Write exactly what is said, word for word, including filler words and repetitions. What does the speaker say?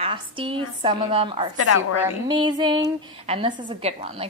Nasty. Some of them are Spit out super worthy. Amazing, and this is a good one. Like